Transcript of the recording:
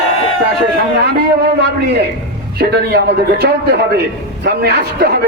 সে সংগ্রামী মনোভাব নিয়ে সেটা নিয়ে আমাদেরকে চলতে হবে, সামনে আসতে হবে।